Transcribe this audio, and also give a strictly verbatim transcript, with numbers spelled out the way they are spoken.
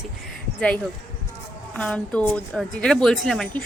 যাই হোক, তো যেটা বলছিলাম আর কি।